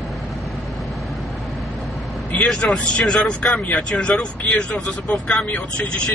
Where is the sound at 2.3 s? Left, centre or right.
Centre.